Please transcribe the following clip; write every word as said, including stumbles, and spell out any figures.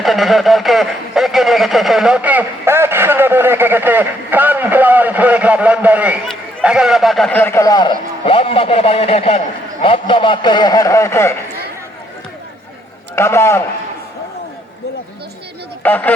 নিজের দলকে এগিয়ে নিয়ে গেছে সেই লোকই এক শূন্য গোলে এগিয়ে গেছে sunflower sporting club লন্ডনী। এগারো নম্বর জার্সির খেলোয়াড় লম্বা করে বাড়িয়ে দিয়েছেন, মধ্য মাঠ পেরিয়ে হেড হয়েছে কামরান।